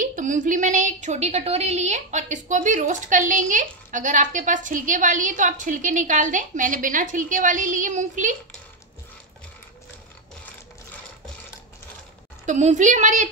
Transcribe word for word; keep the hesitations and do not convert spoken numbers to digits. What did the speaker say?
तो मूंगफली मैंने एक छोटी कटोरी ली है और इसको भी रोस्ट कर लेंगे। अगर आपके पास छिलके वाली है तो आप छिलके निकाल दें, मैंने बिना छिलके वाली ली है मूंगफली। तो मूंगफली हमारी।